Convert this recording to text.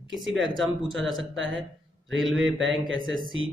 किसी भी एग्जाम में पूछा जा सकता है, railway, bank, SSC.